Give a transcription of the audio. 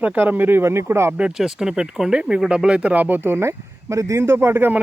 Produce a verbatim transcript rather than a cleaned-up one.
ప్రకారం మీరు ఇవన్నీ కూడా అప్డేట్ చేసుకుని పెట్టుకోండి. మీకు డబ్బులు అయితే రాబోతూ ఉన్నాయి. మరి దీంతో పాటుగా.